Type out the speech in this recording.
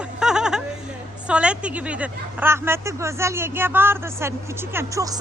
Soletti gibiydi. Rahmetli Güzel yenge vardı, sen küçükken çok.